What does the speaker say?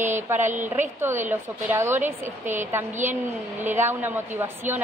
Para el resto de los operadores también le da una motivación.